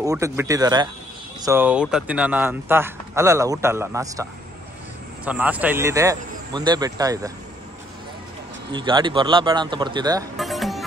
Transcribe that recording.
ಊಟಕ್ಕೆ ಬಿಟ್ಟಿದ್ದಾರೆ. ಸೊ ಊಟ ತಿನ್ನೋಣ ಅಂತ, ಅಲ್ಲಲ್ಲ ಊಟ ಅಲ್ಲ, ನಾಷ್ಟ. ಸೊ ನಾಷ್ಟ ಇಲ್ಲಿದೆ, ಮುಂದೆ ಬೆಟ್ಟ ಇದೆ. ಈ ಗಾಡಿ ಬರಲಾ ಬೇಡ ಅಂತ ಬರ್ತಿದೆ.